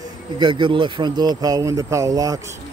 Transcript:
You got good left front door, power window, power locks.